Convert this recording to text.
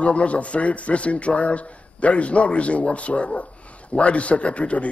Governors are facing trials. There is no reason whatsoever why the secretary to the